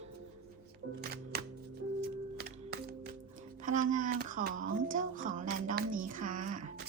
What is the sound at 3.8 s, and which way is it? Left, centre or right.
Speech, centre.